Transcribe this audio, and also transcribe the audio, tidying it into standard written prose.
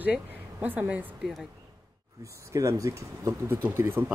Moi, ça m'a inspiré. Quelle est la musique de ton téléphone?